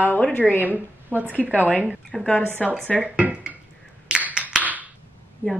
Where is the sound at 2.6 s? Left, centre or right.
Centre.